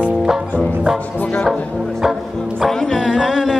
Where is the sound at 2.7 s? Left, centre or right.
Centre.